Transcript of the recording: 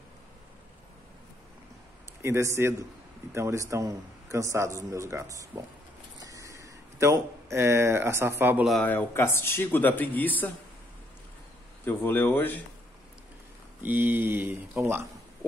Ainda é cedo, então eles estão cansados, os meus gatos. Bom, então essa fábula é O Castigo da Preguiça, que eu vou ler hoje. E vamos lá.